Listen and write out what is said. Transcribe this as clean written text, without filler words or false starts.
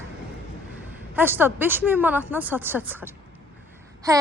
85 min manatdan satışa çıxır.